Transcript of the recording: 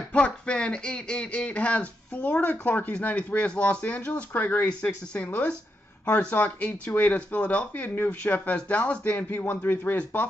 Puck Fan 888 has Florida. Clarky's 93 has Los Angeles. Krager 86 is St. Louis. Hardsock 828 has Philadelphia. Noob Chef has Dallas. Dan P133 has Buffalo.